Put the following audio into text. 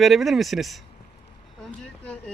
Verebilir misiniz? Öncelikle.